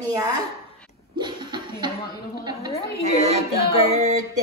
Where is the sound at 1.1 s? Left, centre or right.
Centre.